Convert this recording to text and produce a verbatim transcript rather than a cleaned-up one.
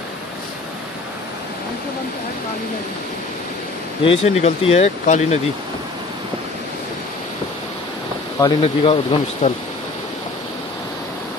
यहीं से निकलती है काली नदी, काली नदी का उद्गम स्थल।